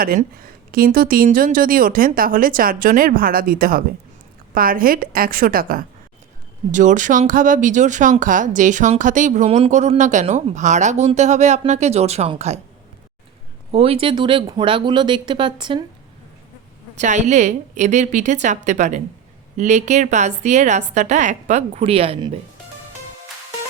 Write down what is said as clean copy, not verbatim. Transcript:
পারেন, কিন্তু তিনজন যদি ওঠেন তাহলে চারজনের ভাড়া দিতে হবে। পার হেড 100 টাকা। জোড় সংখ্যা বা বিজোড় সংখ্যা, যে সংখ্যাতেই ভ্রমণ করুন না কেন, ভাড়া গুনতে হবে আপনাকে জোড় সংখ্যায়। ওই যে দূরে ঘোড়াগুলো দেখতে পাচ্ছেন, চাইলে এদের পিঠে চাপতে পারেন। লেকের পাশ দিয়ে রাস্তাটা এক পাক ঘুরিয়ে আনবে।